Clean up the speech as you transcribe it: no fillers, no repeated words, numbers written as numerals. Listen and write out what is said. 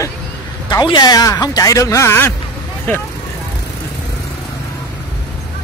Cẩu về à, không chạy được nữa hả?